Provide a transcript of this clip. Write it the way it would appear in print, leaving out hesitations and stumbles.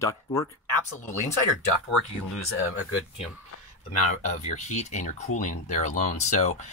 ductwork? Absolutely. Inside your ductwork, you can lose a good amount of your heat and your cooling there alone. So